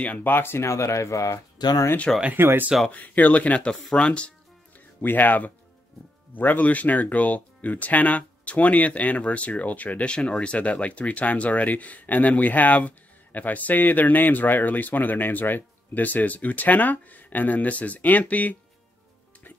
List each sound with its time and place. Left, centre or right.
0.2 s speech: left
0.7 s speech: left
2.3 s speech: right
2.9 s speech: left
5.0 s speech: left